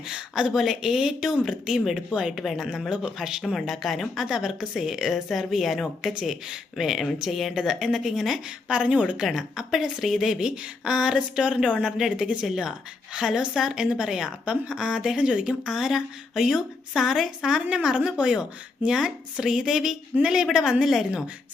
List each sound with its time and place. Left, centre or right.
0.1 s a woman's voice: centre
2.4 s a woman's voice: centre
3.4 s a woman's voice: centre
8.7 s speech: right
9.2 s speech: centre
10.3 s speech: centre
11.9 s a woman's voice: centre
12.1 s speech: right
12.5 s a woman's voice: centre
14.4 s a woman's voice: right
15.2 s speech: right
15.6 s a woman's voice: centre